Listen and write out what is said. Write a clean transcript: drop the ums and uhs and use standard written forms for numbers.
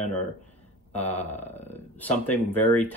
or something very